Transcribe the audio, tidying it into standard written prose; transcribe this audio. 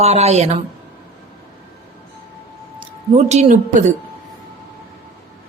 பாராயணம். 130.